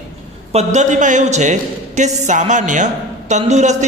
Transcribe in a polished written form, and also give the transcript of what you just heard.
પદ્ધતિમાં એવું છે કે સામાન્ય તંદુરસ્તી.